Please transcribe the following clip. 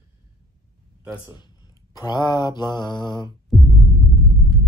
That's a problem.